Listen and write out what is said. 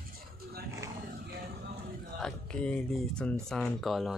अकेली सुनसान कॉलोनी।